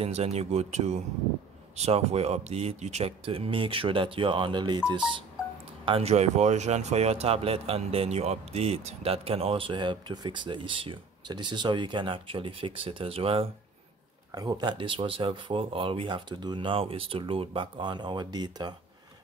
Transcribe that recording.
And you go to software update, you check to make sure that you're on the latest Android version for your tablet, and then you update. That can also help to fix the issue. So this is how you can actually fix it as well. I hope that this was helpful. All we have to do now is to load back on our data.